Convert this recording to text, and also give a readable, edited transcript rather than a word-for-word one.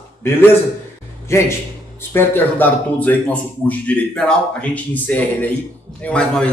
Beleza? Gente, espero ter ajudado todos aí com o nosso curso de Direito Penal. A gente encerra ele aí. Mais uma vez.